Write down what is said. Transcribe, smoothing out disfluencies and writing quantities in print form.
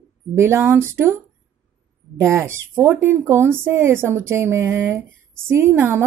Belongs to dash. 14 कौन से समुच्चय में है? सी नामक।